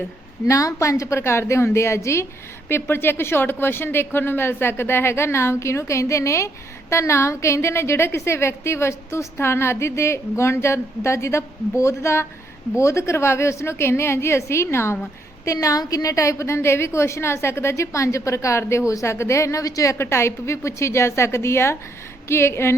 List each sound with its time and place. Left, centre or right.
0.4 s a woman's voice: left
2.6 s a woman's voice: left
15.4 s a woman's voice: left
20.0 s a woman's voice: left